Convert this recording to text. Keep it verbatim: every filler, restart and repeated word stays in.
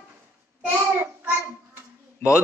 डर कर भागे। बहुत।